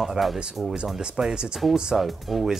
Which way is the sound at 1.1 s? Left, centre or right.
Centre.